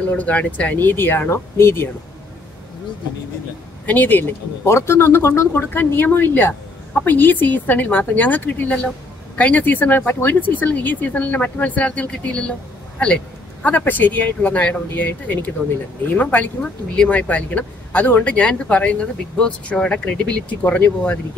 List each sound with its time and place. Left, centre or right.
0.1 s speech: centre
3.8 s speech: left